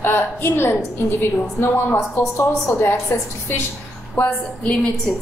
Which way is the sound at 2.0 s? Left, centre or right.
Left.